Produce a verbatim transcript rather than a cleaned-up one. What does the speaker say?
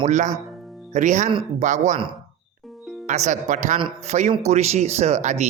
मुल्ला, रिहान बागवान, असद पठाण, फयूम कुरेशी सह आदी.